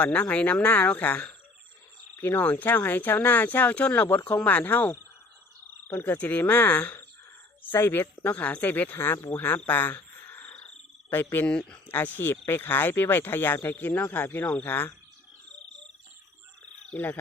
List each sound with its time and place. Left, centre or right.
0.0 s speech: left
7.8 s speech: left
8.2 s speech: left
9.6 s a sound: left
11.1 s speech: left
11.4 s speech: centre
11.9 s speech: left